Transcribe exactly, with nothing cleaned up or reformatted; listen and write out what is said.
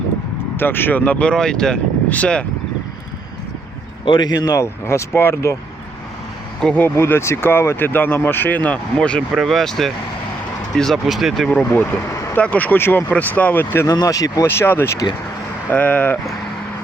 Так що набирайте все. Оригінал Гаспардо. Кого буде цікавити дана машина, можемо привезти і запустити в роботу. Також хочу вам представити на нашій площадочці е,